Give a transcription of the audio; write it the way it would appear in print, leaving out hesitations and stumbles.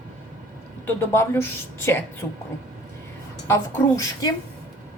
То добавлю ще цукру. А в кружки.